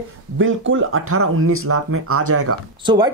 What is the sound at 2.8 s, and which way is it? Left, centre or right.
Speech, centre.